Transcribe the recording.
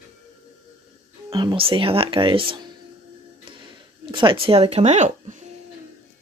And we'll see how that goes. Excited to see how they come out.